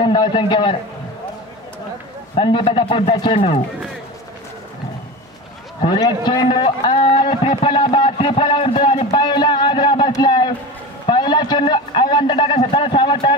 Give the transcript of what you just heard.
धावसंख्येवर. संदीपाचा पुढचा चेंडू, सुरेख चेंडू आणि ट्रिपल बाद, ट्रिपल आउट आणि पहिला आजरा बसलाय. पहिला चेंडू अवांतर टाका, 17 सावट.